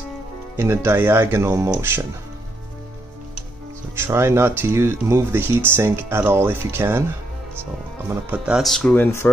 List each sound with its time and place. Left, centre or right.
0.6 s speech: centre
3.9 s speech: centre
8.1 s speech: centre